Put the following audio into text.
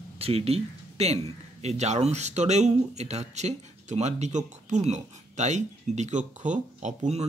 3d10। এই জারণ স্তরেও এটা হচ্ছে তোমার ডিকক্ষ পূর্ণ, তাই ডিকক্ষ অপূর্ণ।